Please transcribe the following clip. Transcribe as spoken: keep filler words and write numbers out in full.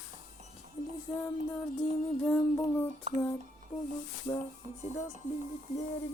Kime desem derdimi ben bulutlar, bulutlar. Hepsi dost bildiklerim.